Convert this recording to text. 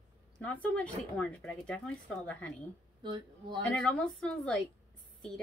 Not so much the orange, but I could definitely smell the honey. And it almost smells like cedar.